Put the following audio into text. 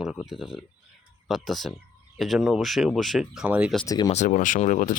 করতে পারতেছেন। এর জন্য অবশ্যই অবশ্যই খামারির কাছ থেকে মাছের পোনা সংগ্রহ করতে।